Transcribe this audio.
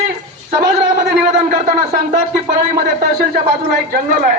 सभागृहामध्ये निवेदन करताना सांगतात की परळीमध्ये तहसीलच्या बाजूला एक जंगल आहे.